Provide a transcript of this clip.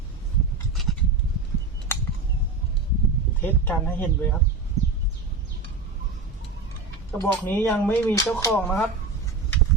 เทสกันให้เห็นเลยครับ กระบอกนี้ยังไม่มีเจ้าของนะครับ